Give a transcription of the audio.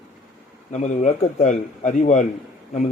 நமது விளக்கத்தால், அறிவால், நமது.